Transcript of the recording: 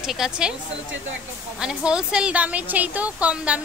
ঠিক আছে, মানে হোলসেল দামের চেয়ে তো কম দামে।